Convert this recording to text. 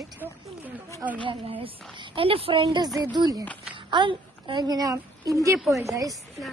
Oh yeah, guys. എന്റെ front സിധുല്ലേ, അവൻ ഇങ്ങനെ ഇന്ത്യയിൽ പോയി ഗൈസ്.